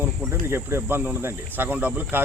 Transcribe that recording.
కొనుక్కుంటే మీకు ఎప్పుడు ఇబ్బంది ఉండదండి. సగం డబ్బులు.